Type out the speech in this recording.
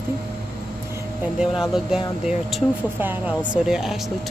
And then when I look down, they're 2 for $5. So they're actually